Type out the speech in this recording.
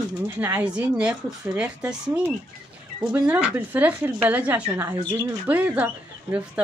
ان إحنا عايزين ناخد فراخ تسمين، وبنربي الفراخ البلدي عشان عايزين البيضة نفطر.